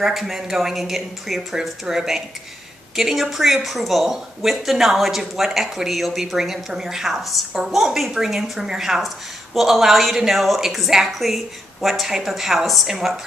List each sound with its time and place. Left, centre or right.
0.0 s speech: centre